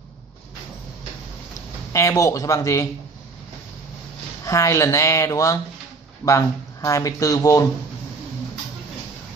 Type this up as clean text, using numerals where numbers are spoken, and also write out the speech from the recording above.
E bộ sẽ bằng gì? 2 lần E đúng không? Bằng 24V.